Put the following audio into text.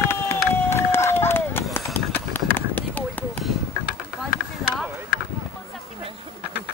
You go, you go. Why'd you do that?